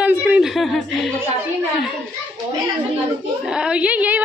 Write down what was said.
Sunscreen ये यही।